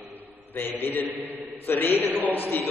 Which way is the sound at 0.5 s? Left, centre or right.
Left.